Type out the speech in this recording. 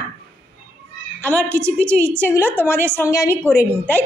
আমার কিছু কিছু ইচ্ছেগুলো তোমাদের সঙ্গে আমি করে নিই, তাই।